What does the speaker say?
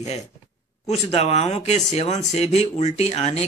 है। कुछ दवाओं के सेवन से भी उल्टी आने।